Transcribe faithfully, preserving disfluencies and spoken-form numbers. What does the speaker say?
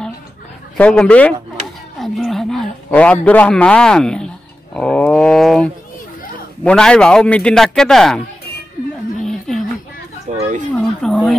So kombi? Abdurrahman. Oh, Abdurrahman. Oh. Bunai wa'u midi ndake ta? To'i.